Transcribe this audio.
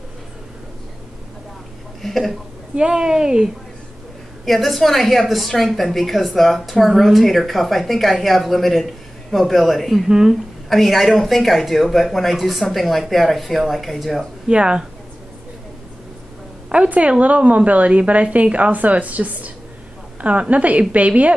Yay! Yeah, this one I have the strength in because the torn rotator cuff, I think I have limited mobility. I mean, I don't think I do, but when I do something like that, I feel like I do. Yeah. I would say a little mobility, but I think also it's just, not that you baby it,